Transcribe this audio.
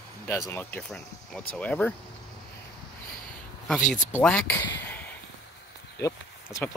Doesn't look different whatsoever. Obviously, it's black. Yep, that's my